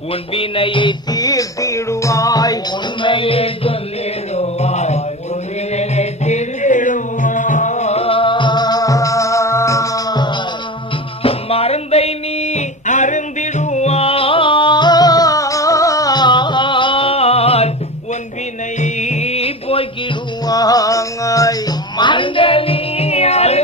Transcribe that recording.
உன் வினையை தீர்த்திடுவாய். உண்மையை சொல்லிடுவாய், உன் வினையை தீர்த்திடுவாய். மருந்தை நீ அருந்திடுவாய், உன் வினையை போக்கிடுவாய். மருந்தை நீ.